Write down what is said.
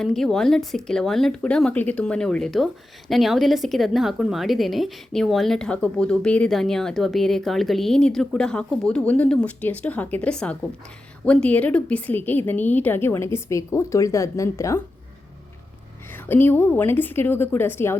ನನಗೆ ವಾಲ್ನಟ್ ಸಿಕ್ಕಿಲ್ಲ. ವಾಲ್ನಟ್ ಕೂಡ ಮಕ್ಕಳಿಗೆ ತುಂಬಾ ಒಳ್ಳೆಯದು. ನಾನು ಯಾವುದೆಲ್ಲ ಸಿಕ್ಕಿದೆ ಅದನ್ನ ಹಾಕೊಂಡು ಮಾಡಿದ್ದೇನೆ. ನೀವು ವಾಲ್ನಟ್ ಹಾಕೋಬೋದು, ಬೇರೆ ಧಾನ್ಯ ಅಥವಾ ಬೇರೆ ಕಾಳುಗಳು ಏನಿದ್ರೂ ಕೂಡ ಹಾಕೋಬೋದು. ಒಂದೊಂದು ಮುಷ್ಟಿಯಷ್ಟು ಹಾಕಿದರೆ ಸಾಕು. ಒಂದು ಎರಡು ಬಿಸಿಲಿಗೆ ಇದನ್ನ ನೀಟಾಗಿ ಒಣಗಿಸಬೇಕು. ತೊಳೆದಾದ ನಂತರ ನೀವು ಒಣಗಿಸ್ಲಿಕ್ಕೆ ಇಡುವಾಗ ಕೂಡ ಅಷ್ಟೇ.